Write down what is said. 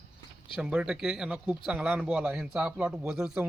100% यांना खूप चांगला अनुभव आला. ह्यांचा हा प्लॉट वजर.